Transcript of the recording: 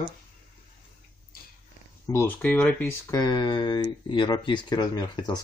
Блузка европейская, европейский размер, хотел.